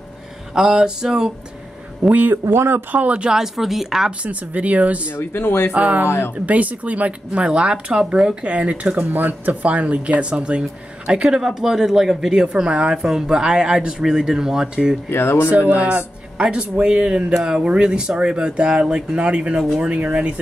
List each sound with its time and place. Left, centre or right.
0.6 s speech: centre
2.0 s a man's voice: right
2.4 s speech: right
2.9 s speech: right
3.3 s a woman's voice: centre
4.2 s speech: right
5.1 s speech: left
5.7 s speech: right
6.0 s speech: left
6.4 s speech: right; by 14.7 s centre
15.0 s speech: left
15.7 s speech: right